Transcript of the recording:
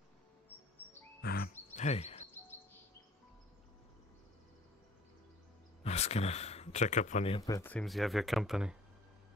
Hey. I was gonna check up on you, but it seems you have your company.